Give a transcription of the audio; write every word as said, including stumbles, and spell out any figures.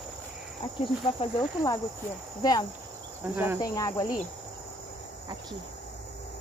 Aqui a gente vai fazer outro lago aqui, ó. Tá vendo? Uhum. Já tem água ali. Aqui.